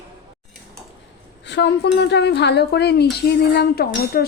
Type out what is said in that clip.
সম্পূর্ণটা আমি ভালো করে মিশিয়ে নিলাম টমেটোর।